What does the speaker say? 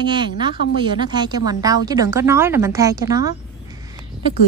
Nghe, nó không bao giờ nó tha cho mình đâu, chứ đừng có nói là mình tha cho nó. Nó cười.